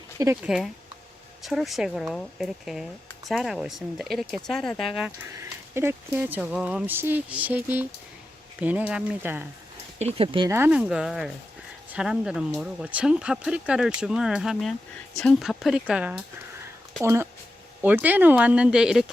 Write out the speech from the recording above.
이렇게 초록색으로 이렇게 자라고 있습니다. 이렇게 자라다가 이렇게 조금씩 색이 변해갑니다. 이렇게 변하는 걸 사람들은 모르고 청파프리카를 주문을 하면 청파프리카가 올 때는 왔는데 이렇게.